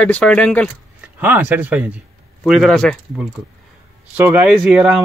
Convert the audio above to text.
Satisfied है uncle? हाँ, satisfy है जी। पूरी तरह से? बिल्कुल। सो गाइज, ये रहा।